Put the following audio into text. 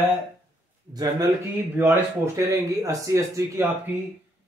General की 42 पोस्टें रहेंगी, SC ST की आपकी।